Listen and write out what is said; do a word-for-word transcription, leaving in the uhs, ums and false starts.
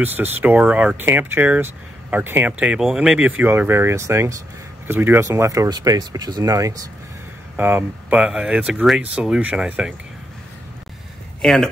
To store our camp chairs, our camp table, and maybe a few other various things, because we do have some leftover space, which is nice. Um, but it's a great solution, I think. And